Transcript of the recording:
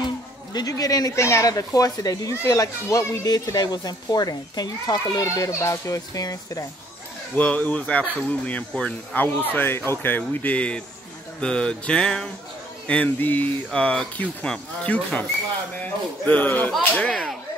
Did you get anything out of the course today? Do you feel like what we did today was important? Can you talk a little bit about your experience today? Well, it was absolutely important. I will say, okay, we did the jam and the cucumber. The jam.